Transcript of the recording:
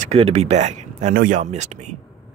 It's good to be back. I know y'all missed me.